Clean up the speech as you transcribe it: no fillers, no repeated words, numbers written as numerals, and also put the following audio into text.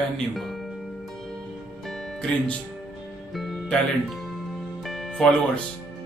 नहीं हुआ। Cringe, talent, followers.